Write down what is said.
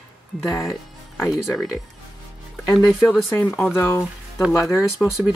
that I use every day. And they feel the same, although the leather is supposed to be